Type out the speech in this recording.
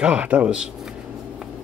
God, that was...